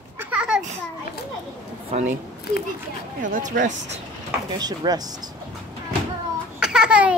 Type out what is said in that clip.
Funny. Yeah, let's rest. I think I should rest.